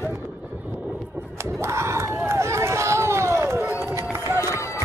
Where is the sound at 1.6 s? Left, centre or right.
Right.